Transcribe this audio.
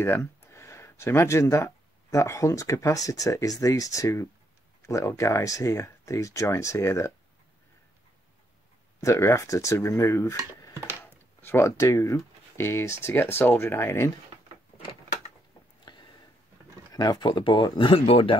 Them. So imagine that that Huntz capacitor is these two little guys here, these joints here that we have to remove. So what I do is to get the soldering iron in. Now I've put the board down.